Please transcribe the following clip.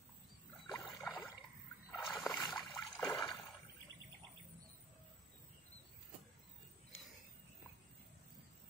(no speech)